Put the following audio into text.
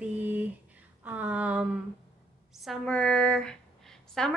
The summer.